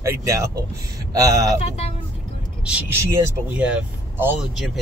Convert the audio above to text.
Right now. I thought that one could go to Kentucky. She is, but we have all the gym.